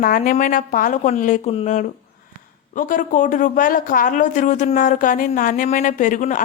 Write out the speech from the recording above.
నాణ్యమైన పాలు కొనలేకున్నాడు. ఒకరు ₹1 కోటి కారులో తిరుగుతున్నారు, కానీ నాణ్యమైన పెరుగును.